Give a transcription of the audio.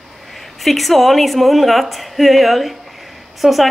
Fick svar, ni som har undrat hur jag gör. Som sagt.